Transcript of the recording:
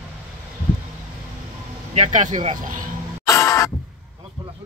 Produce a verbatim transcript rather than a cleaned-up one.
Ya casi, raza. Vamos por la azul.